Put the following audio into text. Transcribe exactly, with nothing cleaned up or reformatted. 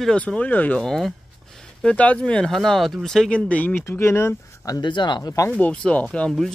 손 올려요. 따지면 하나, 둘, 세 개인데 이미 두 개는 안 되잖아. 방법 없어. 그냥 물.